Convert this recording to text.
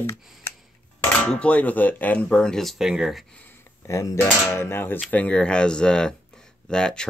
Who played with it and burned his finger. And now his finger has that.